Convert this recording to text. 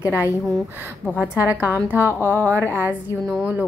आई हूँ। बहुत सारा काम था और as you know.